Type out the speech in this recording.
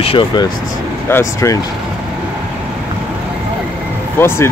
Sure first. That's strange. First.